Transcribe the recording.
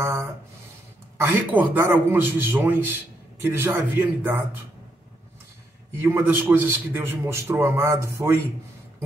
a recordar algumas visões que Ele já havia me dado. E uma das coisas que Deus me mostrou, amado, foi